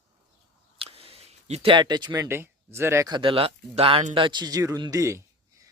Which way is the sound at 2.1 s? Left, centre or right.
Right.